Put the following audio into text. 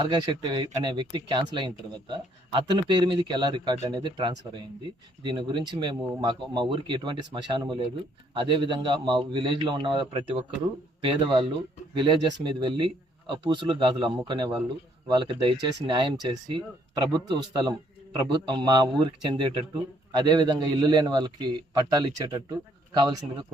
శెట్టి అనే వ్యక్తి క్యాన్సిల్ అయిన తర్వాత అతని పేరు మీదకి ఎలా రికార్డ్ అనేది ట్రాన్స్ఫర్ అయింది. దీని గురించి మేము మా ఊరికి ఎటువంటి శ్మశానము లేదు. అదేవిధంగా మా విలేజ్లో ఉన్న ప్రతి ఒక్కరూ పేదవాళ్ళు, విలేజెస్ మీద వెళ్ళి పూసులు గాజులు అమ్ముకునే వాళ్ళు. వాళ్ళకి దయచేసి న్యాయం చేసి ప్రభుత్వ స్థలం మా ఊరికి చెందేటట్టు, అదేవిధంగా ఇల్లు లేని వాళ్ళకి పట్టాలు ఇచ్చేటట్టు కావాల్సిందిగా.